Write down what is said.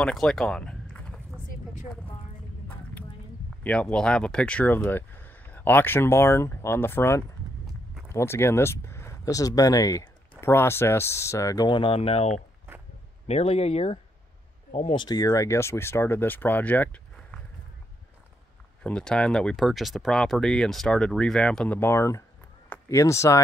Want to click on. You'll see a picture of the barn and the mountain lion. Yep, we'll have a picture of the auction barn on the front. Once again, this has been a process going on now nearly a year, almost a year, I guess. We started this project from the time that we purchased the property and started revamping the barn. Inside.